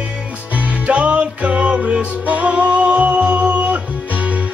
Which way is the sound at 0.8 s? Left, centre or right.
Right.